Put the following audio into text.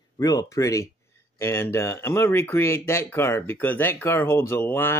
Real pretty. And I'm going to recreate that car because that car holds a lot.